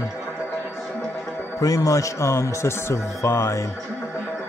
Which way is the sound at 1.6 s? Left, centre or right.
Left.